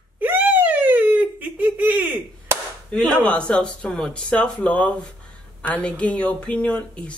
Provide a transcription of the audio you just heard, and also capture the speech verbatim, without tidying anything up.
We love ourselves too much. Self-love, and again, your opinion is.